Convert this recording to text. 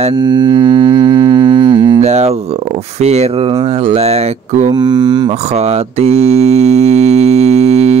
Naghfir lakum khati'atikum.